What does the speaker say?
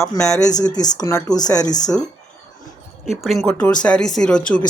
మ్యారేజ్కి తీసుకున్న 2 శారీస్. ఇప్పుడు ఇంకో 2 శారీస్ ఈరోజు చూపిస్తాను.